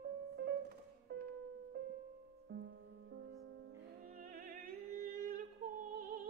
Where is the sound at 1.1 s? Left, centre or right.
Right.